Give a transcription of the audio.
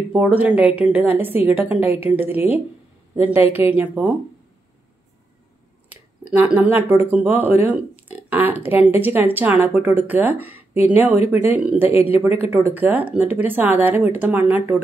ഇപ്പോൾ ഇതിലുണ്ടായിട്ടുണ്ട്, നല്ല സീഡൊക്കെ ഉണ്ടായിട്ടുണ്ട് ഇതിൽ. ഇതുണ്ടായി കഴിഞ്ഞപ്പോൾ നമ്മൾ നട്ടു കൊടുക്കുമ്പോൾ ഒരു 2 ഇഞ്ച് കനത്തിൽ ചാണകപ്പൊടി ഇട്ട് കൊടുക്കുക. പിന്നെ ഒരു പിടി എല്ലുപൊടിയൊക്കെ ഇട്ട് കൊടുക്കുക. എന്നിട്ട് പിന്നെ സാധാരണ വീട്ടിലത്തെ മണ്ണായിട്ട് കൊടുക്കുക.